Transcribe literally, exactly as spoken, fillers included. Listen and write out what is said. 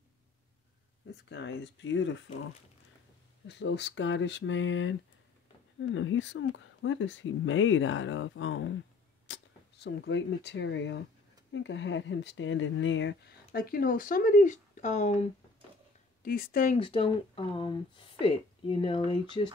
This guy is beautiful. This little Scottish man. I don't know, he's some, what is he made out of? Um, some great material. I think I had him standing there. Like, you know, some of these, um, these things don't, um, fit, you know, they just